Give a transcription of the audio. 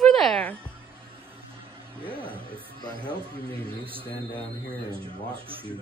Over there. Yeah, if by help you mean me stand down here and watch you.